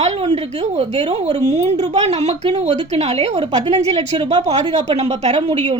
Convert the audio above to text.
ஒன்றுக்கு வெறும் ஒரு 3 ரூபாய் நமக்குன்னு ஒதுக்குனாலே ஒரு 15 லட்சம் ரூபாய் பாதுகாப்பை நம்ம பெற முடியும்.